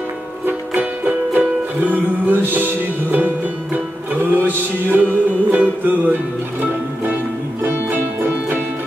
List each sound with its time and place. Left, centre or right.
0.5 s music: right
7.6 s music: right